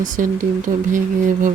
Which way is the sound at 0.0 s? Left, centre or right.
Right.